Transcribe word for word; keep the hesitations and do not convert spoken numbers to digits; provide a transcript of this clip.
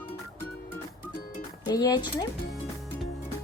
Яєчним.